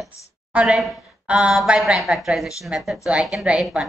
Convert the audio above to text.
All right, by prime factorization method. So I can write 1.